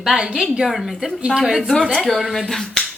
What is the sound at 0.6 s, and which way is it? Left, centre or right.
A woman's voice, centre.